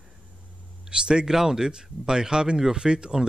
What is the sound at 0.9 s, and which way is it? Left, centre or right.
Speech, right.